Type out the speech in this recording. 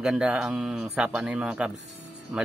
Maganda ang sapa na yung mga Cubs.